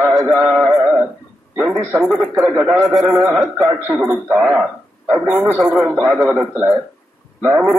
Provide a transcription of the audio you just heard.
என்று சங்குசக்கர கதாதரனாக காட்சி கொடுத்தார் அப்படின்னு சொல்றோம் பாகவதத்துல. நாம.